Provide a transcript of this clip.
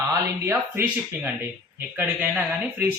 All India free shipping అండి, ఎక్కడికైనా కానీ ఫ్రీ.